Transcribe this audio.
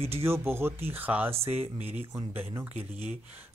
Video बहुत ही ख़ास है मेरी उन बहनों के लिए।